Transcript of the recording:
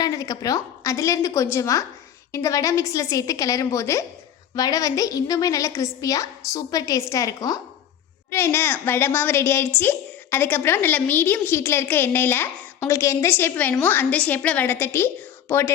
ஆனதுக்கப்புறம் அதிலேருந்து கொஞ்சமாக இந்த வடை மிக்ஸில் சேர்த்து கிளறும் போது வடை வந்து இன்னுமே நல்லா கிறிஸ்பியாக சூப்பர் டேஸ்ட்டாக இருக்கும். அப்புறம் என்ன, வடை மாவு ரெடி ஆயிடுச்சு. அதுக்கப்புறம் நல்லா மீடியம் ஹீட்டில் இருக்க எண்ணெயில் உங்களுக்கு எந்த ஷேப் வேணுமோ அந்த ஷேப்பில் வடை தட்டி போட்டு.